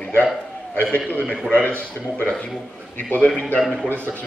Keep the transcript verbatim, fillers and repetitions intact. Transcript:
A efecto de mejorar el sistema operativo y poder brindar mejores acciones.